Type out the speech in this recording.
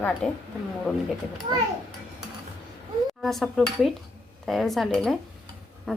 गाठ आहे, तर मोडून घेते फक्त. असं आपलं पीठ तयार झालेलं आहे.